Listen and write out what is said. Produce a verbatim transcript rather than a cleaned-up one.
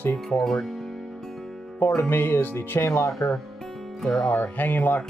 Seat forward. Forward of me is the chain locker. There are hanging lockers.